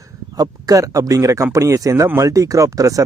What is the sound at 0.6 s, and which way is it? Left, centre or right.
A man's voice, right.